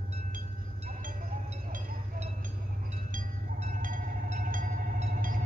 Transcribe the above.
(no speech)